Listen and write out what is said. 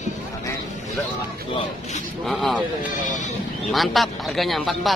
Mantap harganya 44.